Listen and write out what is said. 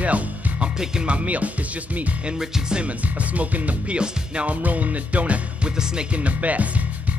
I'm picking my meal, it's just me and Richard Simmons, I'm smoking the peels. Now I'm rolling the donut with a snake in the vest.